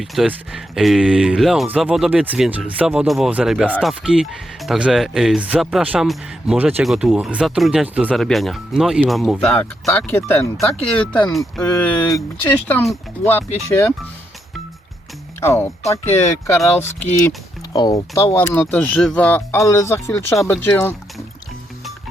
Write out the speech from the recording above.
To jest Leon zawodowiec, więc zawodowo zarabia stawki. Także zapraszam, możecie go tu zatrudniać do zarabiania. No i wam mówię. Tak, takie ten, gdzieś tam łapie się. O, takie karaski. O, ta ładna też żywa, ale za chwilę trzeba będzie ją.